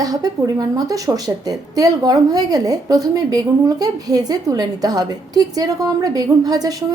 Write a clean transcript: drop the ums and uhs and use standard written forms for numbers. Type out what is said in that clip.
হবে পরিমাণ মতো সর্ষের তেল। তেল গরম হয়ে গেলে প্রথমে বেগুনগুলোকে ভেজে তুলে নিতে হবে। ঠিক যেরকম আমরা বেগুন ভাজার সময়।